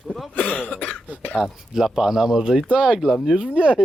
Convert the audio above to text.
A dla pana może i tak, dla mnie już mniej.